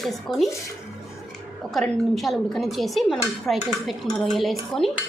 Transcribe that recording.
చేసుకొని ఒక 2 నిమిషాలు ఉడకనిచ్చేసి మనం ఫ్రై చేసి పెట్టుకున్న రొయ్యలు వేసుకొని.